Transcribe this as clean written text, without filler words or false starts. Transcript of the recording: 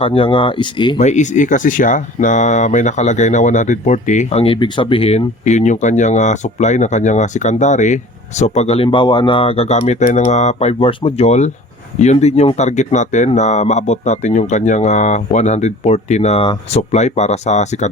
Kanyang SE. May SE kasi siya na may nakalagay na 140. Ang ibig sabihin, yun yung kanyang supply ng kanyang secondary. So pag halimbawa na gagamit tayo ng 5 wires module, yun din yung target natin na maabot natin yung kanyang 140 na supply para sa secondary.